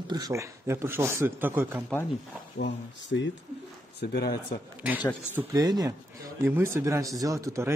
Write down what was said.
Пришел. Я пришел с такой компанией, он стоит, собирается начать вступление, и мы собираемся сделать тут.